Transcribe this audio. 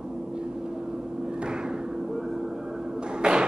(no speech)